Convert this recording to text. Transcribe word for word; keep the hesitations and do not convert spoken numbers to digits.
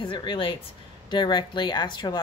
It relates directly astrologically.